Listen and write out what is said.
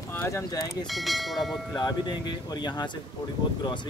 आज हम जाएंगे, इसको कुछ थोड़ा बहुत खिला भी देंगे और यहाँ से थोड़ी बहुत ग्रॉसरी।